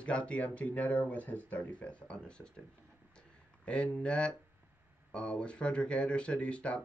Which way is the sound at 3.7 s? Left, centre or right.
Centre.